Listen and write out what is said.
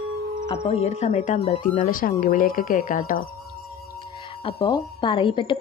അപ്പോൾ ഈ ഒരു സമയത്ത് അമ്പലത്തിൽ നിന്നുള്ള ശംഖുവിളിയൊക്കെ കേൾക്കാം കേട്ടോ. അപ്പോൾ പറയിപെറ്റ.